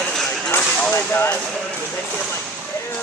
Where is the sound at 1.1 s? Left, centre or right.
Left.